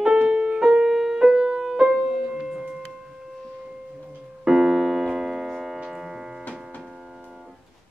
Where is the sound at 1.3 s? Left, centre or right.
Right.